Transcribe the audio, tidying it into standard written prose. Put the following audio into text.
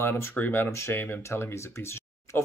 At him, scream at him, shame him, tell him he's a piece of shit.